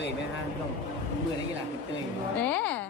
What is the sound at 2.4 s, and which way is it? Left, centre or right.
Speech, centre.